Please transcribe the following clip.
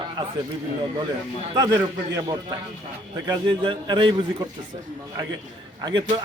আছে বিভিন্ন দলের, তাদের উপর গিয়ে বর্তায়। কাজে এরাই বুঝি করতেছে। আগে আগে তো।